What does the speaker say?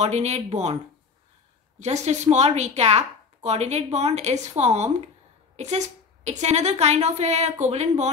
Coordinate bond. Just a small recap. Coordinate bond is formed. It's another kind of a covalent bond.